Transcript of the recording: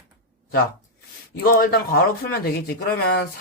자, 이거 일단 괄호 풀면 되겠지. 그러면.